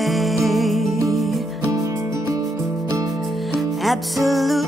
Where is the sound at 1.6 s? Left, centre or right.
Right.